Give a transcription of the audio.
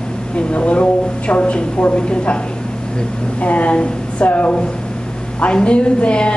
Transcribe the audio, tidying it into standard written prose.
In the little church in Corbin, Kentucky. And so I knew then.